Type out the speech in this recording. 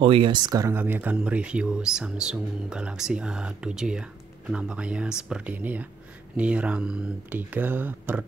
Oh iya, sekarang kami akan mereview Samsung Galaxy A7 ya. Penampakannya seperti ini ya. Ini RAM 3 per